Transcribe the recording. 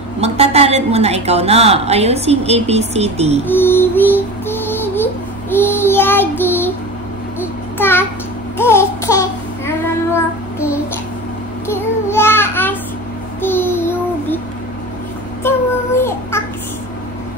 Magtatalit muna ikaw na. Ayusin ABCD. E, B, C, D, E, F, G, E, K, K, K, M, M, O, P, Q, R, S, T, U, V, W, X.